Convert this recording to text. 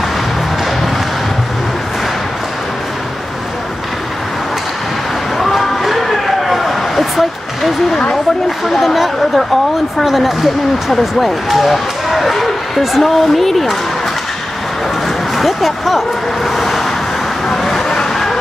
It's like there's either nobody in front of the net or they're all in front of the net getting in each other's way. Yeah. There's no medium. Get that puck.